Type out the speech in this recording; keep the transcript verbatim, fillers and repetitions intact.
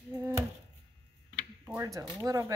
Yeah, board's a little bit.